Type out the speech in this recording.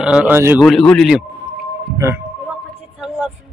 قولي لهم. ايوا خوتي تهلاو في.